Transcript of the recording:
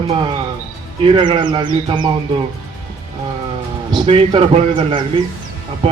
ತಮ್ಮ ಏರಿಯಾಗಳಲ್ಲಾಗಲಿ, ತಮ್ಮ ಒಂದು ಸ್ನೇಹಿತರ ಬಳಗದಲ್ಲಾಗಲಿ.